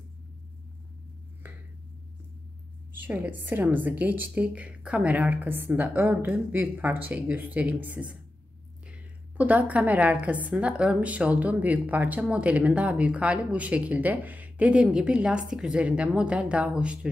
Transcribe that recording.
Şöyle sıramızı geçtik. Kamera arkasında ördüm. Büyük parçayı göstereyim size. Bu da kamera arkasında örmüş olduğum büyük parça. Modelimin daha büyük hali bu şekilde. Dediğim gibi lastik üzerinde model daha hoş duruyor.